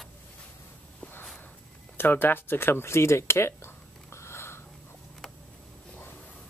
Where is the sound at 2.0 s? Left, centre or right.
Left.